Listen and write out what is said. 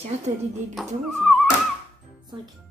Tiens, t'as des débutants, ça. 5.